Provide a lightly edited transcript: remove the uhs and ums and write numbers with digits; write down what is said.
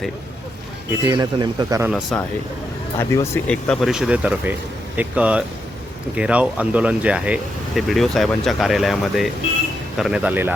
इथे येण्याचं नेमकं कारण असं आहे, आदिवासी एकता परिषदेतर्फे एक घेराव आंदोलन जे आहे ते BDO साहेबांच्या कार्यालयामध्ये करण्यात आलेलं.